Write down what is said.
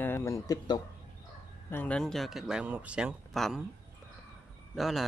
Mình tiếp tục mang đến cho các bạn một sản phẩm, đó là.